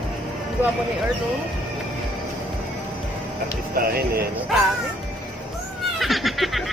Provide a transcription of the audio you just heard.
Ang gwapo ni Earl, oh. Artistahin eh, no? Pangit.